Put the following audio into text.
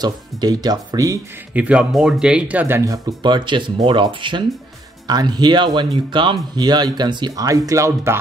Of data free. If you have more data, then you have to purchase more option. And here, when you come here, you can see iCloud.